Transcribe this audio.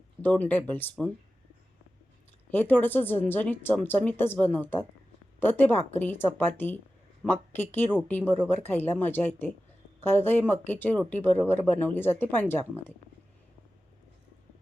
2 tablespoon. हे थोडंसं झणझणीत चमचमीतच बनवतात, तर ते भाकरी, चपाती, मक्के की रोटीबरोबर खायला मजा येते. खरं तर हे मक्केची रोटीबरोबर बनवली जाते पंजाबमध्ये.